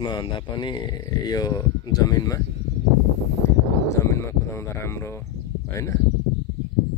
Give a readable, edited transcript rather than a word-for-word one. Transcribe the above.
भन्दा पनि यो जमिनमा कुदाउँदा राम्रो हैन।